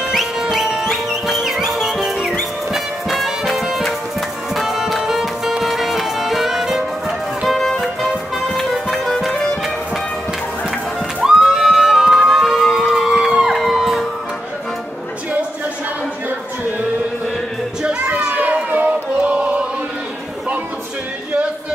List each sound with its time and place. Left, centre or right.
0.1 s music: centre
11.2 s music: centre
18.0 s a sound: right